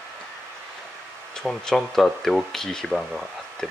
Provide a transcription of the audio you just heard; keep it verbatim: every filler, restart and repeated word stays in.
ちょんちょんとあって大きい火花があって。